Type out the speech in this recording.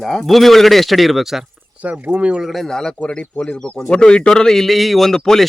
ಭೂಮಿ ಒಳಗಡೆ ಎಷ್ಟು ಅಡಿ ಇರ್ಬೇಕು ಸರ್? ಸರ್, ಭೂಮಿ ಒಳಗಡೆ 4.5 ಅಡಿ ಪೋಲ್ ಇರಬೇಕು ಅಂತ. ಒಟ್ಟು ಈ ಟೋಟಲ್ ಇಲ್ಲಿ ಈ ಒಂದು ಪೋಲ್.